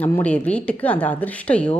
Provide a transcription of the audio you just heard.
நம்முடைய வீட்டுக்கு அந்த அதிர்ஷ்ட